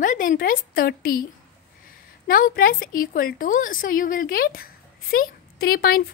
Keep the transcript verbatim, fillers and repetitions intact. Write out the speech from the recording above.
Then press thirty. Now press equal to, so you will get, see, three point